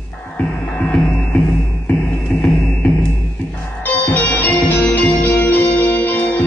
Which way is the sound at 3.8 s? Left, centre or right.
Left.